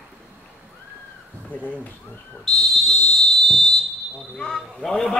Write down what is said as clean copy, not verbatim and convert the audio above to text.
Terräng som Bra jobbat!